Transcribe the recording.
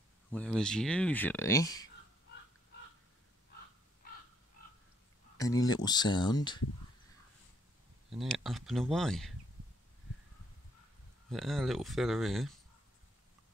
Whereas usually, any little sound and they're up and away. But our little fella here.